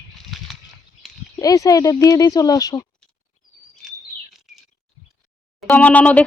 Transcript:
এই সাইডে দিয়ে দিয়ে চলে আসো। আমার ননদ।